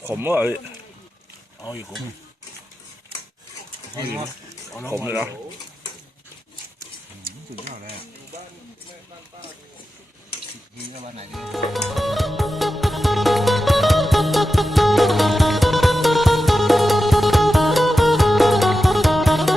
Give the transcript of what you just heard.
ขมเหรอพี่ เอาอีกขม เอาอีก ขมเลยนะ สุดยอดเลยอ่ะ ทีก็วันไหนดี